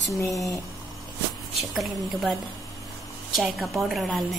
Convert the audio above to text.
इसमें शक्कर डालने के बाद चाय का पाउडर डालना है।